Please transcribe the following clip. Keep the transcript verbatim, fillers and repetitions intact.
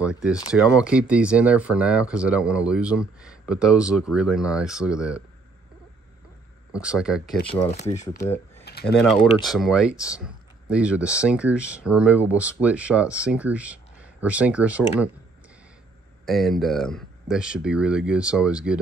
Like this too. I'm gonna keep these in there for now because I don't want to lose them. But those look really nice. Look at that. Looks like I could catch a lot of fish with that. And then I ordered some weights. These are the sinkers, removable split shot sinkers or sinker assortment. And uh, that should be really good. It's always good.